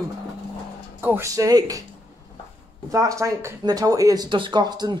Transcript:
Gosh sake. That sink in the utility is disgusting.